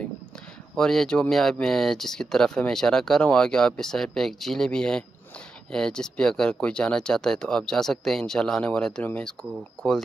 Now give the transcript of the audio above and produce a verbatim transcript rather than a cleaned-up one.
और ये जो मैं मैं जिसकी तरफ मैं इशारा कर रहा हूँ, आगे आप इस साइड पे एक झीलें भी है, जिस पे अगर कोई जाना चाहता है तो आप जा सकते हैं। इंशाअल्लाह आने वाले दिनों में इसको खोल।